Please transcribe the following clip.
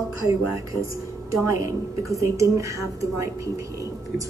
Co-workers dying because they didn't have the right PPE. It's